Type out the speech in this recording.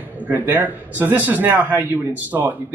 We're good there. So this is now how you would install it. You've